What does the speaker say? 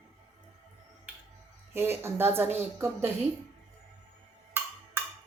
हे अंदाजाने 1 कप दही.